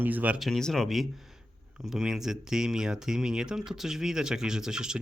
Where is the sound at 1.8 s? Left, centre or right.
Centre.